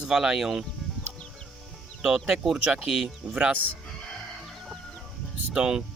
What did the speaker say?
Rozwalają, to te kurczaki wraz z tą